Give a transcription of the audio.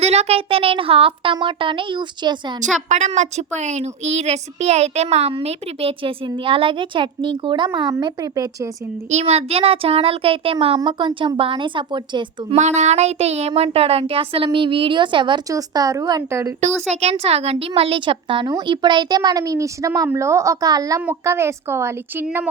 ఇందులోకైతే నేను half టమాటానే use చేశాను. చెప్పడం మర్చిపోయాను, ఈ రెసిపీ అయితే మా అమ్మే ప్రిపేర్ చేసింది. అలాగే చట్నీ కూడా మా అమ్మే ప్రిపేర్ చేసింది. ఈ మధ్య నా ఛానల్ కి అయితే మా అమ్మ కొంచెం బాగానే సపోర్ట్ చేస్తుంది. మా నాన్న అయితే ఏమంటాడంటే, అసలు మీ వీడియోస్ ఎవరు చూస్తారు అంటాడు. 2 సెకండ్స్ ఆగండి, మళ్ళీ చెప్తాను. ఇప్పుడైతే మనం ఈ మిశ్రమంలో ఒక అల్లం ముక్క వేసుకోవాలి, చిన్న.